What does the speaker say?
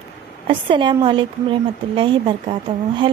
अस्सलामुअलैकुम रहमतुल्लाहि वबरकातुहू।